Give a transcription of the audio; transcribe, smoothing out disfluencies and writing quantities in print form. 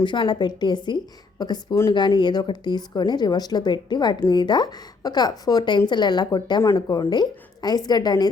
నిమిషం అలా పెట్టేసి ఒక స్పూన్ కానీ ఏదో ఒకటి తీసుకొని రివర్స్లో పెట్టి వాటి మీద ఒక 4 టైమ్స్ అలా ఎలా కొట్టామనుకోండి, ఐస్ గడ్డ అనేది.